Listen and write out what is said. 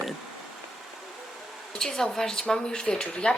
Możecie zauważyć, mamy już wieczór. Ja